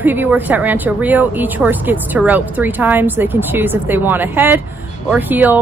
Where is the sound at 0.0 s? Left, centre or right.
Centre.